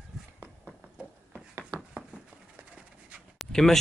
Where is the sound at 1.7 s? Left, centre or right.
Right.